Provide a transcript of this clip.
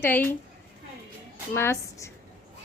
এটাই মাস্ট।